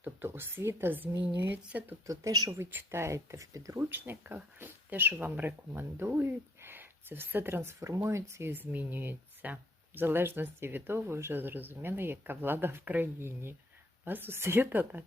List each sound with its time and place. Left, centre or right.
0.0 s speech: right
2.5 s speech: right
3.8 s speech: right